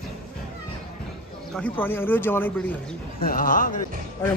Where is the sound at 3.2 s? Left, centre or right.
Left.